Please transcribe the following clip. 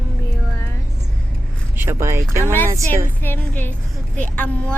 সবাই কেমন আছো? Same same dress পরছি আম্মু।